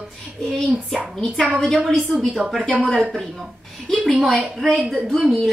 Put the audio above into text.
E iniziamo, vediamoli subito, partiamo dal primo. Il primo è Red.